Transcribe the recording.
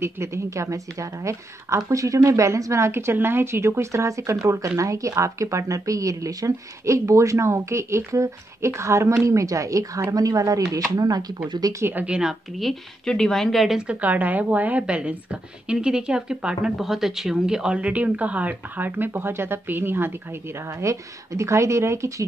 देख लेते हैं क्या मैसेज आ रहा है। आपको चीज़ों में बैलेंस बना के चलना है, चीज़ों को इस तरह से कंट्रोल करना है कि आपके पार्टनर पे ये रिलेशन एक बोझ ना हो के एक हार्मनी में जाए, एक हार्मनी वाला रिलेशन हो, ना कि बोझ हो। देखिए अगेन आपके लिए जो डिवाइन गाइडेंस का कार्ड आया है वो आया है बैलेंस का। यानी कि देखिए आपके पार्टनर बहुत अच्छे होंगे, ऑलरेडी उनका हार्ट में बहुत ज़्यादा पेन यहाँ दिखाई दे रहा है, दिखाई दे रहा है कि।